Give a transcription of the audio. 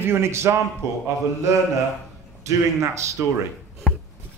You an example of a learner doing that story.